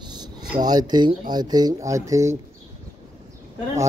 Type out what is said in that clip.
So I think.